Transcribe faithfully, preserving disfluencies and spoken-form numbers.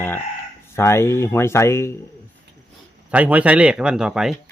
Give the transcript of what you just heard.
สายหวยสาย สายหวยสายเลขวันต่อไป